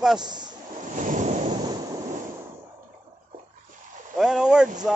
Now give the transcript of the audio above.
Pas. Ayan, words.